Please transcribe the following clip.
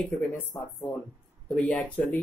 1 रुपए में स्मार्टफोन। तो भैया एक्चुअली।